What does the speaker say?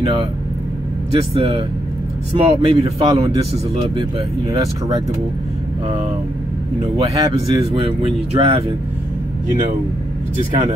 Just a small, maybe the following distance a little bit, but you know, that's correctable. You know, what happens is when you're driving, you know, you just kind of